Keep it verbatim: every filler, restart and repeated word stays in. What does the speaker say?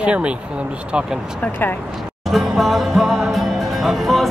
Hear me, because I'm just talking. Okay.